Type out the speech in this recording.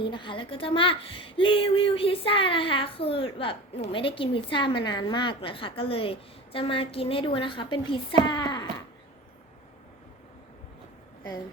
นี้นะคะ แล้วก็จะมารีวิวพิซซ่านะคะ คือแบบหนูไม่ได้กินพิซซ่ามานานมากนะคะ ก็เลยจะมากินให้ดูนะคะ เป็นพิซซ่า เออ